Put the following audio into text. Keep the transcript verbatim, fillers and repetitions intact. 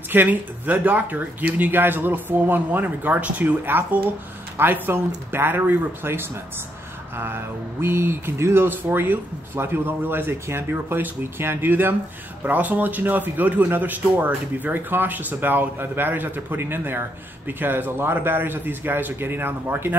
It's Kenny, the doctor, giving you guys a little four one one in regards to Apple iPhone battery replacements. Uh, we can do those for you. A lot of people don't realize they can be replaced. We can do them. But I also want to let you know, if you go to another store, to be very cautious about uh, the batteries that they're putting in there, because a lot of batteries that these guys are getting out on the market. Now,